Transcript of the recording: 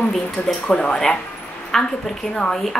Convinto del colore, anche perché noi.